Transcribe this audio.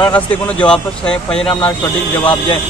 কাছ থেকে কোনো জবাব পাইলাম না, সঠিক জবাব যে।